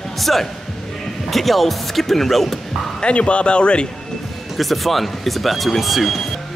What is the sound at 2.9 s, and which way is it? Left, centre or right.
Speech, left.